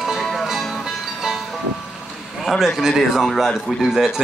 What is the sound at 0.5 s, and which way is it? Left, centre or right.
Music, centre.